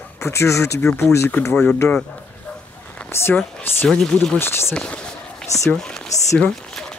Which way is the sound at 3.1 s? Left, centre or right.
Left.